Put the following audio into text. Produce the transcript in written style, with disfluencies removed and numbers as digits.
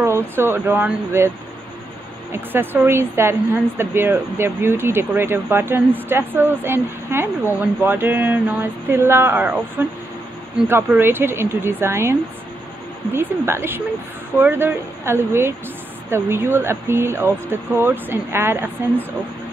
Also adorned with accessories that enhance their beauty. Decorative buttons, tassels, and hand-woven border known as tilla are often incorporated into designs. These embellishments further elevates the visual appeal of the coats and add a sense of